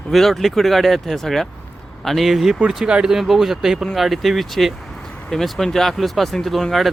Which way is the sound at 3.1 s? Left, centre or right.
Centre.